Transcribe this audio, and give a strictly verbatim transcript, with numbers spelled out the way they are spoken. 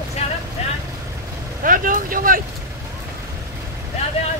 Xe đó, đây. Lên đường chú ơi. Đây, đây.